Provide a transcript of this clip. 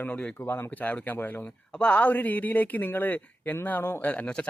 ചോദിക്കും, വാ നമുക്ക് ചായ കുടിക്കാൻ പോയാലോ എന്ന്. അപ്പോൾ ആ ഒരു രീതിയിലേക്ക് നിങ്ങൾ എന്നാണോ എന്ന് വെച്ചാൽ.